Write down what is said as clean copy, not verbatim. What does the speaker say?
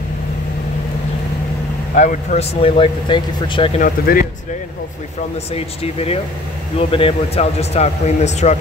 I would personally like to thank you for checking out the video today, and hopefully from this HD video, you will have been able to tell just how clean this truck